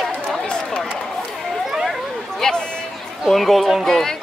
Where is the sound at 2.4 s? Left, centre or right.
Centre.